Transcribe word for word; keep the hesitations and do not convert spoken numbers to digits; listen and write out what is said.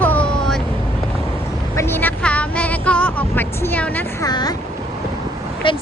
คน วันนี้นะคะแม่ก็ออกมาเที่ยวนะคะ เป็น